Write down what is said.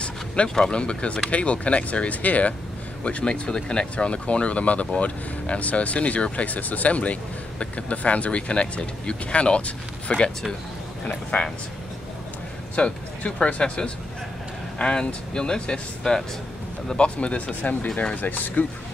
No problem, because the cable connector is here, which mates with the connector on the corner of the motherboard, and so as soon as you replace this assembly, the fans are reconnected. You cannot forget to connect the fans. So, two processors, and you'll notice that at the bottom of this assembly there is a scoop.